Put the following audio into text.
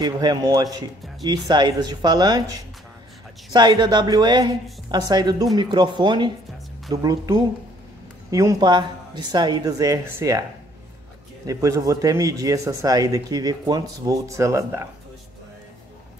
Remote e saídas de falante. Saída WR, a saída do microfone, do Bluetooth e um par de saídas RCA. Depois eu vou até medir essa saída aqui e ver quantos volts ela dá.